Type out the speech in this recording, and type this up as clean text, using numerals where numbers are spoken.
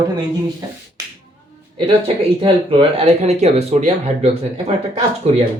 Main জিনিসটা, এটা হচ্ছে একটা ইথাইল ক্লোরাইড, আর এখানে কি হবে? Sodium hydroxide. এখন একটা কাজ করি আমি।